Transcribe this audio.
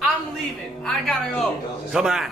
I'm leaving. I got to go. Come on.